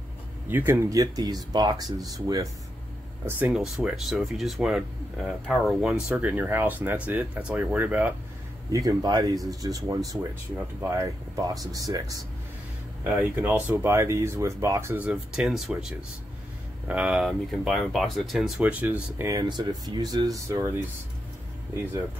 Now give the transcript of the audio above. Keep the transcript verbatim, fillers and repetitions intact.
You can get these boxes with a single switch. So if you just want to uh, power one circuit in your house and that's it, that's all you're worried about, you can buy these as just one switch. You don't have to buy a box of six. Uh, you can also buy these with boxes of ten switches. Um, you can buy a box of ten switches, and instead of fuses or these, these uh,